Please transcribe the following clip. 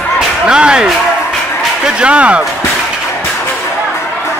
Nice. Good job.